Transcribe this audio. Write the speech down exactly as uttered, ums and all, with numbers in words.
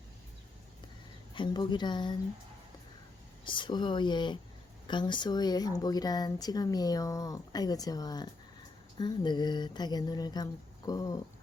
행복이란 수호의 강수호의 행복이란 지금이에요. 아이고 좋아. 어, 느긋하게 눈을 감고.